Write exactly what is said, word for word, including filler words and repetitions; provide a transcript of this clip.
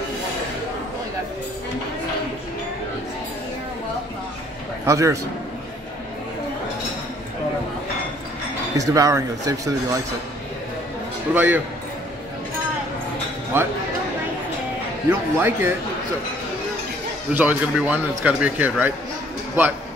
Really good. You're welcome. How's yours? He's devouring it. Safe said he likes it. What about you? What? I don't like it. You don't like it? So there's always gonna be one, and it's gotta be a kid, right? But